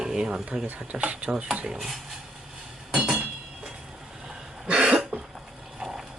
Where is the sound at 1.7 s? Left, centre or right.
Centre.